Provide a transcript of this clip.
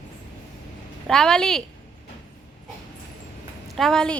రావాలి రావాలి.